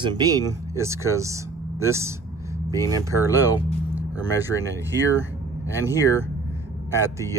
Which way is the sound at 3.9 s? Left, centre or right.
Centre.